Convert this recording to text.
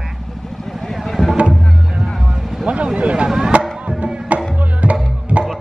Masa udah?